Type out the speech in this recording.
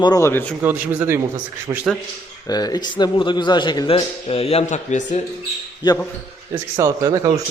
Olabilir. Çünkü o dişimizde de yumurta sıkışmıştı. İkisini de burada güzel şekilde yem takviyesi yapıp eski sağlıklarına kavuşturacağız.